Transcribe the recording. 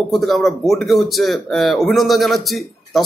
পক্ষ থেকে আমরা বোর্ডকে হচ্ছে অভিনন্দন জানাচ্ছি। তা।